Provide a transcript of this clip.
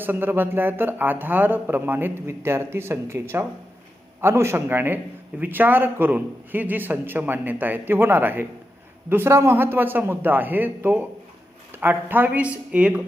संदर्भातल्या आहे? तर आधार प्रमाणित विद्यार्थी संख्येच्या अनुषंगाने विचार करून ही जी संच मान्यता आहे ती होणार आहे. दुसरा महत्त्वाचा मुद्दा आहे तो 28/1.